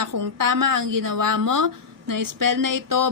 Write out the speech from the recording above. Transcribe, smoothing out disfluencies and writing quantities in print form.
Kung tama ang ginawa mo na spell na ito.